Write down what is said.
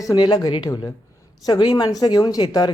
सुनेला घरी ठेवलं. सगळी माणसं घेऊन शेतावर.